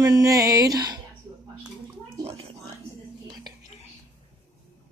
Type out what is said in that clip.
Lemonade. Look at that.